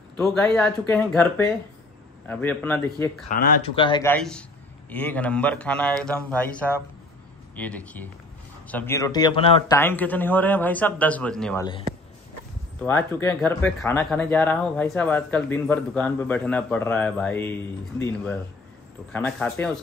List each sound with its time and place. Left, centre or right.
0.2 s speech: centre
3.3 s speech: left
3.8 s speech: centre
12.8 s speech: centre